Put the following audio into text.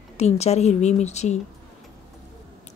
3-4 हिरवी मिरची.